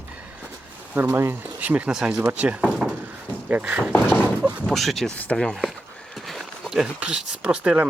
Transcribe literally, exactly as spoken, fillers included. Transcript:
Normalnie śmiech na sali. Zobaczcie, jak poszycie jest wstawione. Prosty element.